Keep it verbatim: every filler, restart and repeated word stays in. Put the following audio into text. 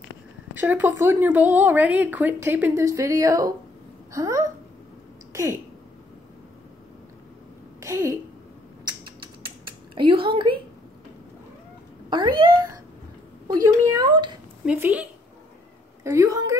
Should I put food in your bowl already and quit taping this video? Huh? Kate. Kate. Are you hungry? Are you? Well, you meowed? Miffy? Are you hungry?